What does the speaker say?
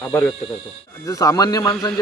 आभार व्यक्त करतो. जे सामान्य माणसांचे.